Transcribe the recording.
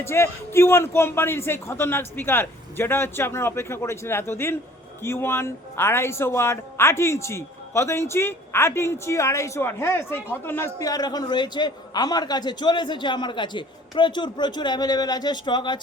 Q1 কোম্পানির সেই খতরনাক speaker, যেটা হচ্ছে আপনার অপেক্ষা করেছিলেন এতদিন। Q1 250 watt 8 ইঞ্চি। কত ইঞ্চি? 8 ইঞ্চি 250 ওয়াট। হ্যাঁ, সেই খতরনাক স্পিকার এখন রয়েছে আমার কাছে, চলে এসেছে আমার কাছে, প্রচুর প্রচুর অ্যাভেলেবেল আছে, স্টক আছে।